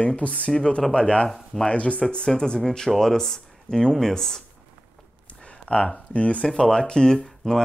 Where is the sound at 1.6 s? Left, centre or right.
Left.